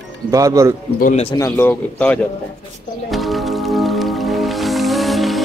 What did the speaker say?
बार बार बोलने से ना लोग उकता जाते हैं।